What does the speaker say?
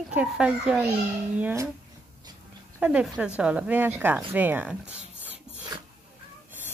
Que é Frajolinha. Cadê Frajola? Vem cá, venha.